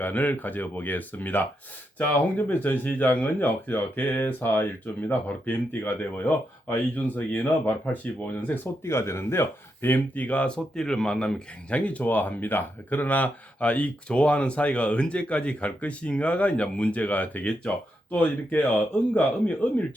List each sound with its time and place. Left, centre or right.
0.0 s speech: left
8.8 s speech: left; by 11.4 s centre
11.7 s speech: left